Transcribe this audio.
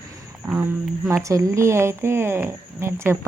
మా చెల్లి అయితే నేను చెప్ప.